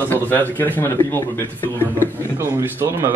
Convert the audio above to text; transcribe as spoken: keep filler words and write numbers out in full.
Dat is al de vijfde keer dat je met een piemel probeert te filmen vandaag. Ik wil hem gerust tonen, maar.